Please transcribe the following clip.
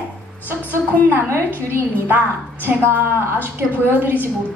쑥쑥 콩나물 규리입니다. 제가 아쉽게 보여드리지